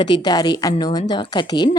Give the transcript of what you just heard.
ಬರೆದಿದ್ದಾರೆ ಅನ್ನೋ ಒಂದು ಕಥೆಯನ್ನು.